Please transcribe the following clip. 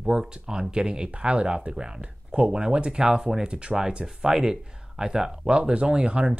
Worked on getting a pilot off the ground. Quote, when I went to California to try to fight it, I thought, well, there's only 120